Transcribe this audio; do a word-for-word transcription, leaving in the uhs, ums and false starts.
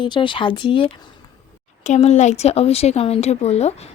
এটা সাজিয়ে কেমন লাগছে অবশ্যই কমেন্টে বলো।